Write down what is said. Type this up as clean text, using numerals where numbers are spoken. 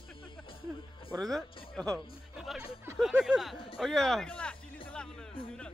What is it? Oh. Oh yeah. She needs to laugh a little bit.